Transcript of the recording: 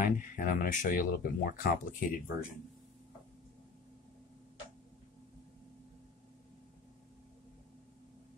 And I'm going to show you a little bit more complicated version.